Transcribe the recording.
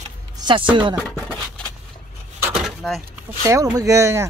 Xa xưa nè. Đây, phúc xéo luôn mới ghê nha.